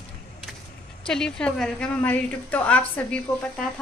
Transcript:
चलिए friend, welcome हमारे YouTube. तो आप सभी को पता था।